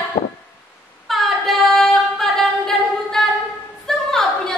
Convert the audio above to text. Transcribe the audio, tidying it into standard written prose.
Padang-padang dan hutan semua punya.